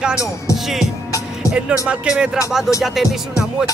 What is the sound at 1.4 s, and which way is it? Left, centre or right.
Music, centre.